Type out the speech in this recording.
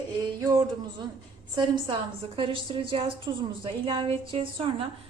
Yoğurdumuzun sarımsağımızı karıştıracağız. Tuzumuzu da ilave edeceğiz. Sonra